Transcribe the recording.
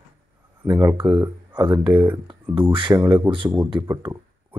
നിങ്ങൾക്ക് അതിൻ്റെ ദൂഷ്യങ്ങളെക്കുറിച്ച് ബോധ്യപ്പെട്ടു.